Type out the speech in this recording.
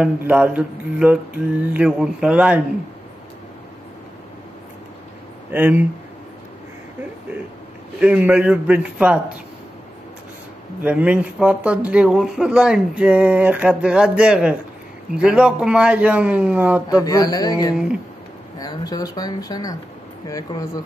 לעלות לירושלים. הם היו בצפת, ומצפת עד לירושלים זה חתיכת דרך. זה לא כמו היום עם האוטובוסים. עלייה לרגל. היה לנו 3 פעמים בשנה. תראה כל.